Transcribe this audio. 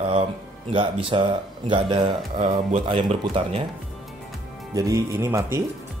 Nggak bisa, nggak ada buat ayam berputarnya. Jadi ini mati.